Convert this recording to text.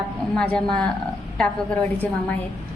माझ्या टाकळकरवाडीचे मामा आहेत.